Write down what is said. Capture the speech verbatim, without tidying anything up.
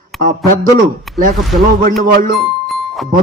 ఆ పెద్దలు లేక పిలువబడిన వాళ్ళు.